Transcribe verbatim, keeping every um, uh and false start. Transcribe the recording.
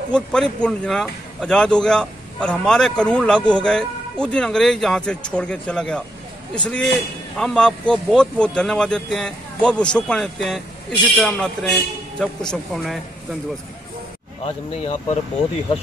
परिपूर्ण जना आज़ाद हो गया और हमारे कानून लागू हो गए। उस दिन अंग्रेज यहाँ से छोड़ के चला गया। इसलिए हम आपको बहुत बहुत धन्यवाद देते हैं, बहुत बहुत शुभकामनाएं देते हैं। इसी तरह मनाते रहें। सबको शुभकामनाएं गणतंत्र दिवस की। आज हमने यहाँ पर बहुत ही हर्ष।